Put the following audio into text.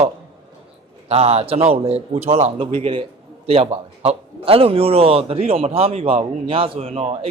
ဒါကျွန်တော်ကိုလည်းပိုချောလာအောင်လုပ်ပေးခဲ့တဲ့တယောက်ပါပဲ။ဟုတ်အဲ့လိုမျိုးတော့သတိတော့မထားမိပါဘူး။ညဆိုရင်တော့။